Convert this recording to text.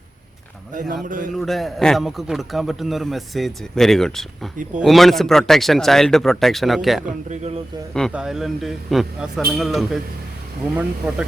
നമ്മുടെ യാത്രയിലൂടെ നമുക്ക് കൊടുക്കാൻ പറ്റുന്ന ഒരു message. Very good. Women's protection, child protection ഒക്കെ. കൺട്രികളൊക്കെ, തായ്ലൻഡ്, ആ സ്ഥലങ്ങളിലൊക്കെ വുമൺ.